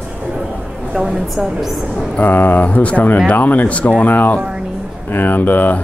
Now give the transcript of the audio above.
Bellarmine subs. Who's coming in? Dominic's going out. Barney. And